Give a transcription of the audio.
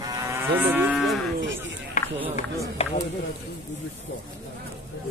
O'zbekiston.